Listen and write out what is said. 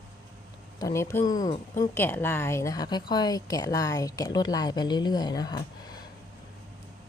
ตอนนี้เพิ่งแกะลายนะคะ ค่อยๆ แกะลาย แกะลวดลายไปเรื่อยๆนะคะ